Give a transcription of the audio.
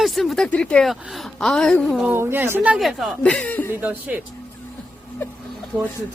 말씀 부탁드릴게요. 아이고, 그냥 신나게. 리더십. Door to.